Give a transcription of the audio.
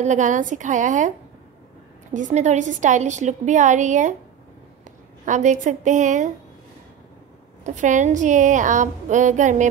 लगाना सिखाया है, जिसमें थोड़ी सी स्टाइलिश लुक भी आ रही है, आप देख सकते हैं। तो फ्रेंड्स, ये आप घर में।